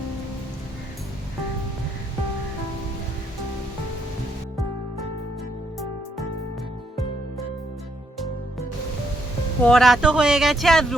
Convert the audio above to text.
পড়া তো হয়ে গেছে, আর।